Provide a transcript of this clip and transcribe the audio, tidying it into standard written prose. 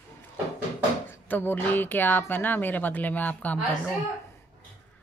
तो बोली कि आप है ना मेरे बदले में आप काम कर लो।